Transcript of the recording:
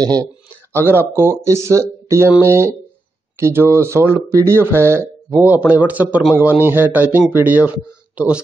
हैं। अगर आपको इस TMA की जो सोल्ड PDF है वो अपने व्हाट्सएप पर मंगवानी है, टाइपिंग PDF, तो उस।